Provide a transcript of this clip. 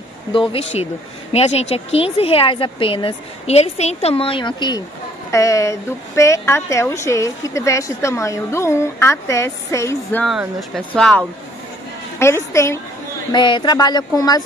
Do vestido. Minha gente, é R$ 15 apenas. E eles têm tamanho aqui do P até o G, que veste tamanho do 1 até 6 anos, pessoal. Eles têm, trabalham com mais